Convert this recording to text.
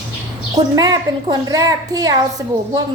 คุณแม่เป็นคนแรกที่เอาสบู่พวก